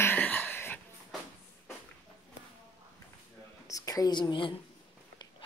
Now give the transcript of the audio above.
It's crazy, man.